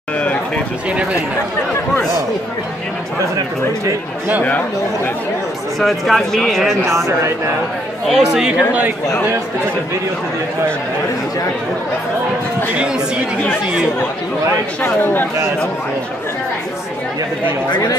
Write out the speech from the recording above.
Cages. Get everything now. Yeah, of course. Oh. It doesn't have to rotate? No. Yeah. So it's got me and Donna right now. Oh, so you can like live, it's like a video through the entire night. If you can see it, you can see you. Right. Yeah, that's cool. You have the VR.